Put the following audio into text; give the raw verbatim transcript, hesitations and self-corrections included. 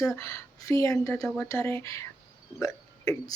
Fee ಅಂತ ತಗೋತಾರೆ. It's.